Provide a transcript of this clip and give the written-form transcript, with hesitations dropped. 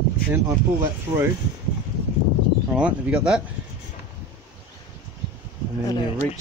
Then I pull that through. All right, have you got that? And then you reach.